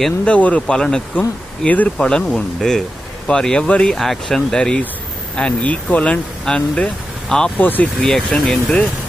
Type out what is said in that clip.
எந்த ஒரு பலனுக்கும் எதிர்பலன் உண்டு. For every action there is an equivalent and opposite reaction என்று.